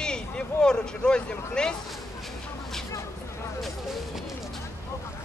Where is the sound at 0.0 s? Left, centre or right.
Centre.